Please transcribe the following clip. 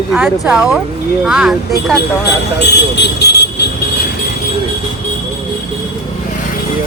अच्छा, और? हाँ, देखा तो मैंने। 4 साल की होगी।